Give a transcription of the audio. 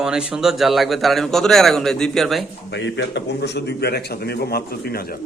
অনেক সুন্দর, যার লাগবে তারা নেবেন। কত টাকা রাখুন ভাই দুই পেয়ার ভাই? ভাই এই পেয়ারটা 1500, দুই পেয়ার একসাথে নিবো মাত্র 3000।